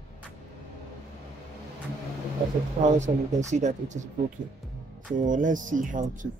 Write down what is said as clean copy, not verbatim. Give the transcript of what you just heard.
As it powers on, you can see that it is broken. So let's see how to